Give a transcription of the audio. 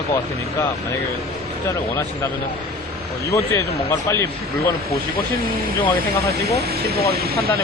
것 같으니까 만약에 투자를 원하신다면은 이번 주에 좀 뭔가를 빨리 물건을 보시고 신중하게 생각하시고 신중하게 좀 판단해.